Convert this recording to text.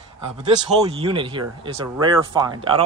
But this whole unit here is a rare find.